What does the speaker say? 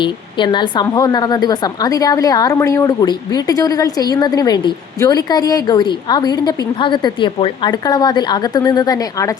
എന്നാൽ സംഭവം നടന്ന ദിവസം അതിരാവിലെ 6 മണിയോടുകൂടി വീട്ടുജോലികൾ ചെയ്യുന്നതിന് വേണ്ടി ജോലിക്കാരിയായ ഗൗരി ആ വീടിന്റെ പിൻഭാഗത്തെത്തിയപ്പോൾ അടുക്കളവാതിൽ അകത്തുനിന്ന് തന്നെ അടച്ചു.